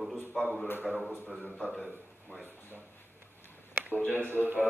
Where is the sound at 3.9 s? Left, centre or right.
Left.